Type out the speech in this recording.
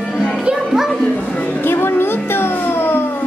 ¡Qué bonito!